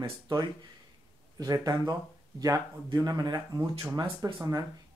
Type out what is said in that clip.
Me estoy retando ya de una manera mucho más personal.